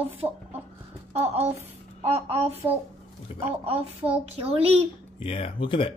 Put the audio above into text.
Look at that. Awful killing. Yeah, look at that.